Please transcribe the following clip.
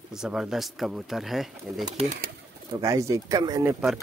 ज़बरदस्त कबूतर है, ये देखिए। तो गाइस एक का मैंने पर।